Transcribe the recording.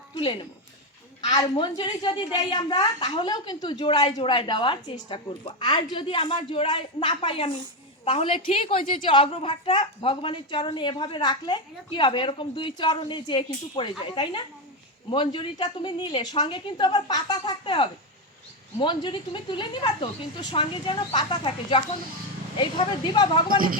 তুলে নেব। আর মঞ্জুরি যদি দেই আমরা, তাহলেও কিন্তু জোড়ায় জোড়ায় দেওয়ার চেষ্টা করব। আর যদি আমার জোড়ায় না পাই আমি, তাহলে ঠিক ওই যে অগ্রভাগটা ভগবানের চরণে এভাবে রাখলে কি হবে, এরকম দুই চরণে যেয়ে কিন্তু পড়ে যায়, তাই না? মঞ্জুরিটা তুমি নিলে সঙ্গে কিন্তু আবার পাতা থাকতে হবে। মঞ্জুরি তুমি তুলে নিবা তো, কিন্তু সঙ্গে যেন পাতা থাকে। যখন এইভাবে দিবা ভগবানের।